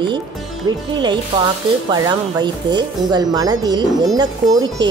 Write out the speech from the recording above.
வெற்றிலை பாக்கு பழம் வைத்து உங்கள் மனதில் என்ன கோரிக்கை.